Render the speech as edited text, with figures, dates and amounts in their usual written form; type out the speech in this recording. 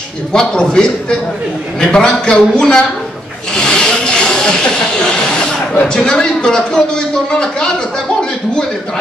Le quattro fette, ne branca una. Cenerentola, che ora dovevi tornare a casa? Te, mo le 2, le 3.